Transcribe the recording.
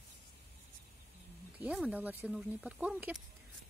Вот я ему дала все нужные подкормки.